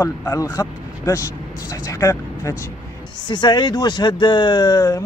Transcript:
على الخط باش تفتح تحقيق في هذا الشيء. السي سعيد، واش هاد؟